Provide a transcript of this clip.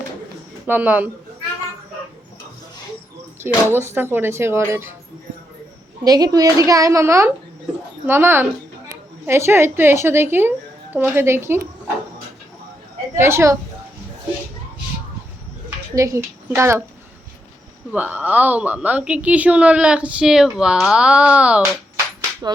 মামাম কি অবস্থা করেছে ঘরের। দেখি তুই এদিকে আয় মামাম, মামাম এসো একটু, এসো দেখি তোমাকে দেখি, এসো দেখি, দাঁড়াও। ওয়াও, মামাকে কি সুন্দর লাগছে, ওয়াও।